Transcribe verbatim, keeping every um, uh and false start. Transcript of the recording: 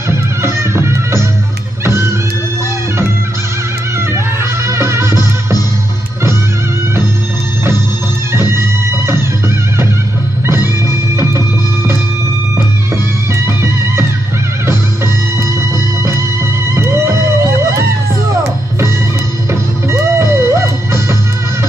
(no speech)